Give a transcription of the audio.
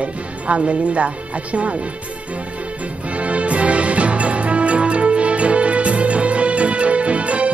I'm Melinda Akinlami.